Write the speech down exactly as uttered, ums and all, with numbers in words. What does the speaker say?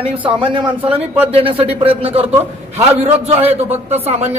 आणि सामान्य माणसाला मी पद देण्यासाठी प्रयत्न करतो. हा विरोध जो आहे तो फक्त सामान्य.